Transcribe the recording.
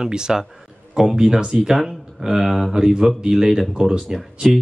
Bisa kombinasikan reverb, delay, dan chorusnya. C.